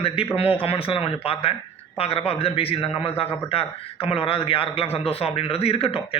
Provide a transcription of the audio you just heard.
அந்த D promo கமெண்ட்ஸ்லாம் நான் கொஞ்சம் பார்த்தேன். பார்க்குறப்ப அப்படி தான் பேசியிருந்தாங்க. கமல் தாக்கப்பட்டார், கமல் வராதுக்கு யாருக்கெல்லாம் சந்தோஷம் அப்படின்றது இருக்கட்டும்.